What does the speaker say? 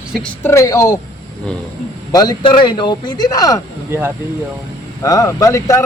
6-3 oh. Balik ta rin, oh, pwede na. Hindi hati yun. Ha, balik ta.